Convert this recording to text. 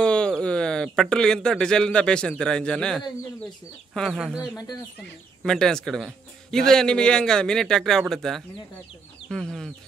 ಪೆಟ್ರೋಲ್ಗಿಂತ ಡೀಸೆಲಿಂದ base ಅಂತೀರಾ engine? Engine ಬೇಸಿ. ಹಾಂ ಹಾಂ. ಮೇಂಟೆನೆನ್ಸ್ ಕಮ್ಮಿ. ಮೇಂಟೆನೆನ್ಸ್ ಕಡಿಮೆ. ಇದು ನಿಮಗೆ ಹೆಂಗೆ ಮಿನಿ ಟ್ಯಾಕ್ಟ್ರಿ ಆಗ್ಬಿಡುತ್ತೆ? Mini tractor. ಹ್ಞೂ ಹ್ಞೂ.